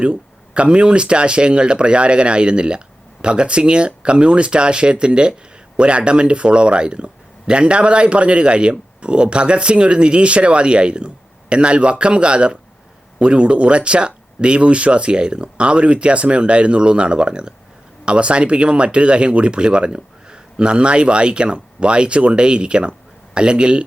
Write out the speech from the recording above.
ഒരു കമ്മ്യൂണിസ്റ്റ് ആശയങ്ങളുടെ പ്രചാരകനായിരുന്നില്ല. ഭഗത് സിംഗ് കമ്മ്യൂണിസ്റ്റ് ആശയത്തിന്റെ ഒരു അഡമൻറ്റ് ഫോളോവറായിരുന്നു. രണ്ടാമതായി പറഞ്ഞൊരു കാര്യം, ഭഗത് സിംഗ് ഒരു നിരീശ്വരവാദിയായിരുന്നു. എന്നാൽ വക്കം ഖാദർ ഒരു ഉറച്ച ദൈവവിശ്വാസിയായിരുന്നു. ആ ഒരു വ്യത്യാസമേ ഉണ്ടായിരുന്നുള്ളൂ എന്നാണ് പറഞ്ഞത്. അവസാനിപ്പിക്കുമ്പോൾ മറ്റൊരു കാര്യം കൂടി പുള്ളി പറഞ്ഞു, നന്നായി വായിക്കണം, വായിച്ചു കൊണ്ടേയിരിക്കണം, അല്ലെങ്കിൽ.